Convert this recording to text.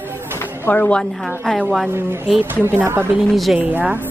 Or 1/8 yung pinapabili ni Jaya.